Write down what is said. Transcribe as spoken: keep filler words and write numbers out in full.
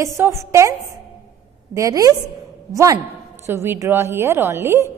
Place of tens there is one. So we draw here only.